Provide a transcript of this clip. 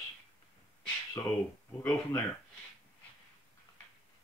So we'll go from there.